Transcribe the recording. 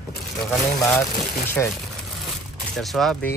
So kami mag t-shirt. Mr. Suave.